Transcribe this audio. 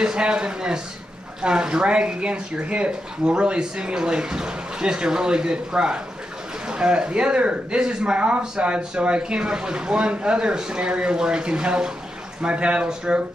Just having this drag against your hip will really simulate just a really good prod. This is my offside, so I came up with one other scenario where I can help my paddle stroke.